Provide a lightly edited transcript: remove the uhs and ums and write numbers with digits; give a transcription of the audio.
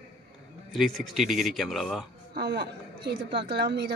360 degree கேமராவா? ஆமாம், இது பார்க்கலாம், இதை.